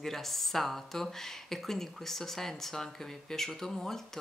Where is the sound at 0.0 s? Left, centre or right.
Centre.